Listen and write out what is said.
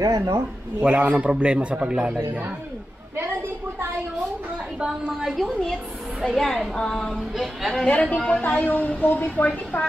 Yan, no? Wala ka ng problema sa paglalagyan. Meron din po tayong mga ibang mga units. Ayan. Meron din po tayong Kobe 45.